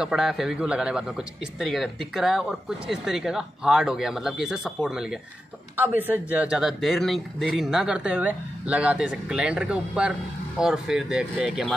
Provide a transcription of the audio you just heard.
पड़ा है। फेविक्विक लगाने के बाद में कुछ इस तरीके का दिख रहा है और कुछ इस तरीके का हार्ड हो गया, मतलब कि इसे सपोर्ट मिल गया। तो अब इसे ज़्यादा देरी ना करते हुए लगाते इसे कैलेंडर के ऊपर और फिर देखते हैं कि हमारा।